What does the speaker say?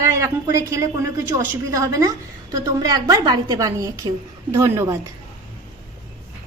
এরকম করে খেলে কোনো কিছু অসুবিধা হবে না। তো তোমরা একবার বাড়িতে বানিয়ে খেও। ধন্যবাদ।